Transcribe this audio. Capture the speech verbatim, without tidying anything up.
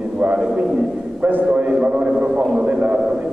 Individuale. Quindi questo è il valore profondo della profezia.